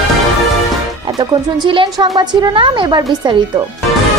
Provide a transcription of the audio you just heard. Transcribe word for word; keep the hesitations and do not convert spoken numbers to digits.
এতক্ষণ শুনছিলেন সংবাদ শিরোনাম, এবার বিস্তারিত।